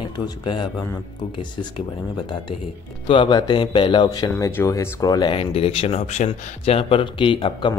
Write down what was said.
हो चुका है। अब हम आपको गेसेस के बारे में बताते हैं। तो अब आते हैं पहला ऑप्शन में जो है scroll and direction option, जहाँ पर कि आपका।